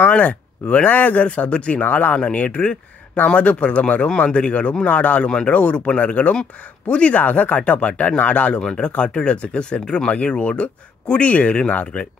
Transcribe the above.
விநாயகர் சதுர்த்தி நாளான நேற்று நமது பிரதமரும் மந்திரிகளும் நாடாளுமன்ற உறுப்பினர்களும் புதிதாக கட்டப்பட்ட நாடாளுமன்ற கட்டிடத்துக்கு சென்று மகிழ்வோடு குடியேறினார்கள்.